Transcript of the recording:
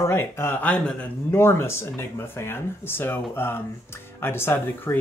All right, I'm an enormous Enigma fan, so I decided to create